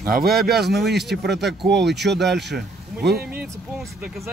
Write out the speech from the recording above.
А вы обязаны вынести протокол, и что дальше? У меня имеется полностью доказательства.